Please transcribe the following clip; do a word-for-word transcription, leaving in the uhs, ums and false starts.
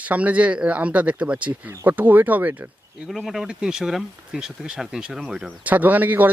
সামনে যে আহ, আমটা দেখতে পাচ্ছি, কতটুকু ওয়েট হবে এটার? এগুলো মোটামুটি তিনশো গ্রাম, তিনশো থেকে সাড়ে তিনশো গ্রাম ওয়েট হবে। ছাদ বাগানে কি করা?